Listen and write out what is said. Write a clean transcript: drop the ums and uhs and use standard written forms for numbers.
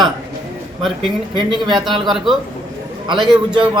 మరి పెండింగ్ వేతనాల కొరకు, అలాగే ఉద్యోగ.